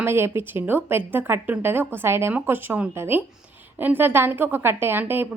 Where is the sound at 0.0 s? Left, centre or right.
Right.